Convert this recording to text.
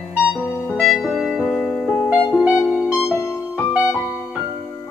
(no speech)